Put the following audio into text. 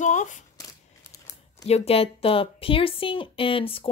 Off. You'll get the piercing and